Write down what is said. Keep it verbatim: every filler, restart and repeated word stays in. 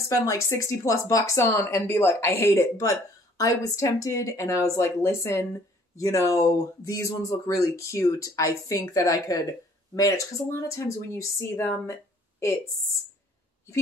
Spend like sixty plus bucks on and be like, I hate it. But I was tempted and I was like, listen, you know, these ones look really cute. I think that I could manage. 'Cause a lot of times when you see them, it's